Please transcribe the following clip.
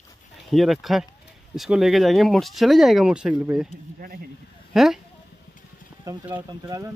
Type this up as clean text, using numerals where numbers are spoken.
ये रखा है, इसको लेके जाएंगे। मोटर चले जाएगा मोटरसाइकिल पे है? तुम चलाओ, तुम चला लो।